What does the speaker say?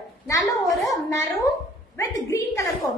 நல்ல ஒரு maroon with green colour.